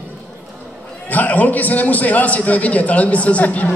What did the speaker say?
Holky se nemusí hlásit, to je vidět, ale myslel jsem.